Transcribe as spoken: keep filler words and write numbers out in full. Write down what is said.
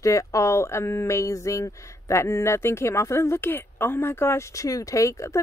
It all amazing that nothing came off. And then look at, oh my gosh, to take the